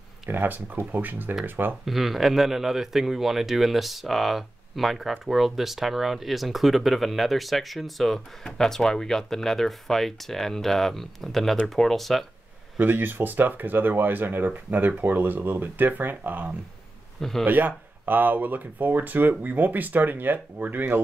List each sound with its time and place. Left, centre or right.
0.3 s speech: right
1.9 s speech: centre
12.7 s speech: right
17.2 s speech: centre
17.5 s speech: right